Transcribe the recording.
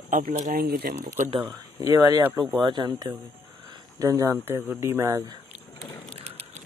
अब लगाएंगे जम्बो को दवा। ये वाली आप लोग बहुत जानते होंगे, जानते होंगे डी मैग।